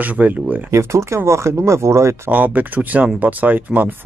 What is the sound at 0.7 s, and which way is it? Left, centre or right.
Speech, right.